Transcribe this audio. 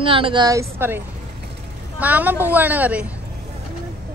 ആണ് ഗായ്സ്. പറയും, മാമൻ പോവാണ് പറയും.